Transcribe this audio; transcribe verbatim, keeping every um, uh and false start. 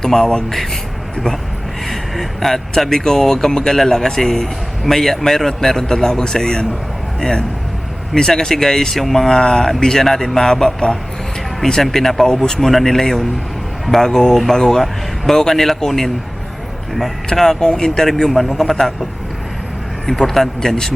Tumawag, 'di ba? At sabi ko, huwag kang mag-alala kasi may mayroon at mayroon tatawag sa yan. Ayan. Minsan kasi guys, yung mga visa natin mahaba pa. Minsan pinapaubos muna nila 'yon bago bago ka bago ka nila kunin, 'di ba? Tsaka kung interview man, huwag kang matakot. Importante diyan is.